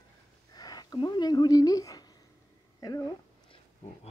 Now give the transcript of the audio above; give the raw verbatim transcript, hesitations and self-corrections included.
Good morning, Houdini. Hello.